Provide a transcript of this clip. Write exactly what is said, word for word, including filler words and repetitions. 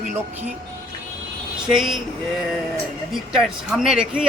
লক্ষ্মী, সেই দিকটার সামনে রেখেই।